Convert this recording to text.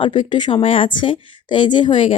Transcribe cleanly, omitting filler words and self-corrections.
অল্প একটু সময় আছে। তো এই যে হয়ে গেছে।